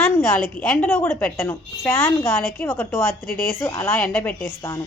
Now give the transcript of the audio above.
Fan గాలికి, ఎండలో కూడా పెట్టను, ఫ్యాన్ గాలికి ఒక 2 or 3 days అలా ఎండబెట్టేస్తాను.